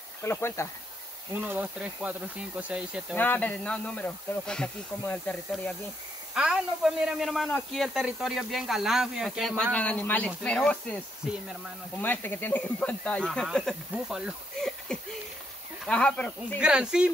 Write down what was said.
¿Qué los cuenta? 1, 2, 3, 4, 5, 6, 7, 8. No, no, número. ¿Qué los cuenta aquí? ¿Cómo es el territorio aquí? Ah, no, pues mira, mi hermano, aquí el territorio es bien galán. Aquí encuentran animales feroces. Sí, mi hermano. Aquí. Como este que tiene en pantalla. Ajá, búfalo. Ajá, pero un gran.